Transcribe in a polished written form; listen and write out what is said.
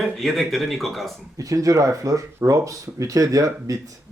Yedekte de Nico kalsın. İkinci Rifler, Robs, Wicadia, Bit.